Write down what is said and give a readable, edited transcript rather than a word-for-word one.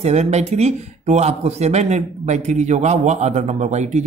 7/3, तो आपको 7/3 जो होगा वह अदर नंबर होगा। It is.